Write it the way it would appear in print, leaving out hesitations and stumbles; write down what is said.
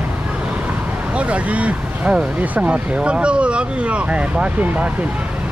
我在这。好，你算我提我。算做无要紧哦。哎，无要紧，无要紧。